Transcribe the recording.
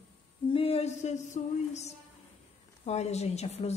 Meu Jesus! Olha, gente, a flor.